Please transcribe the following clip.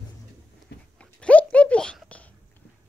Completely blank.